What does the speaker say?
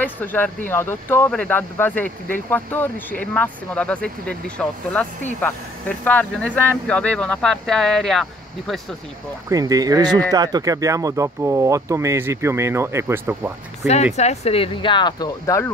Questo giardino ad ottobre da vasetti del 14 e massimo da vasetti del 18. La stipa, per farvi un esempio, aveva una parte aerea di questo tipo. Quindi il risultato che abbiamo dopo 8 mesi più o meno è questo qua. Quindi, senza essere irrigato.